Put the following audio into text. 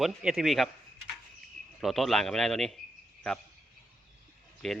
น ATV ครับ โปรโต๊ะลางกันไม่ได้ตัวนี้ครับ เปลี่ยน